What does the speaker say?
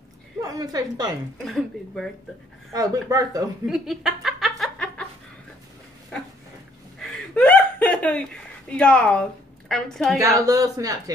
What imitation thing? Big Bertha. Oh, Big Bertha. Y'all, I'm telling y'all. Gotta love Snapchat.